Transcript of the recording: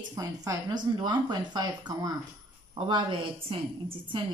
8.5 no so mede 1.5 ka ho a, ɔba abɛyɛ 10, nti 10.